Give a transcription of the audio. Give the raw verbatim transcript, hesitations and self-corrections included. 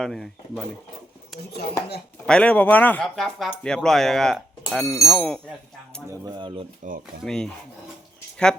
นี่บ่นี่ ไปเลยบ่พอเนาะ ครับครับครับ เรียบร้อยแล้วก็อันเฮา เดี๋ยวเอารถออกก่อน นี่ ครับ